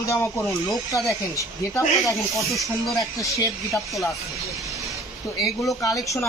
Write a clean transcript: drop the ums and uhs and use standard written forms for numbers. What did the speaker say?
জামা করুন, লোকটা দেখেন, গেটআপটা দেখেন, কত সুন্দর একটা শেপ গেটআপ চলে আসছে। তো এগুলো কালেকশন।